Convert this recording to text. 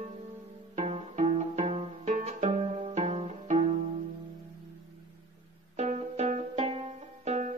(no speech)